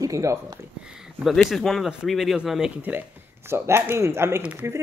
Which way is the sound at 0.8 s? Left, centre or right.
Centre.